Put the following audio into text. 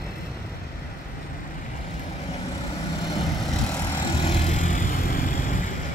(no speech)